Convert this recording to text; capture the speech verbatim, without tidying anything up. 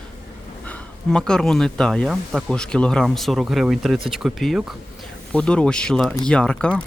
Макарони Тая, також кілограм сорок гривень тридцять копійок. Подорожчала ярка.